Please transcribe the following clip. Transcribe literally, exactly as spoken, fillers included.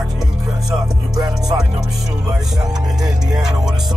To you, Kentucky. You better tighten up your shoelace. In Indiana with a.